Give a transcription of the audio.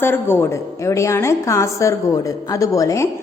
കാസർഗോഡ്. എവിടെയാണ്? കാസർഗോഡ്. അതുപോലെ